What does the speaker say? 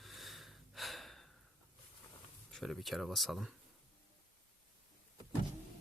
Şöyle bir kere basalım.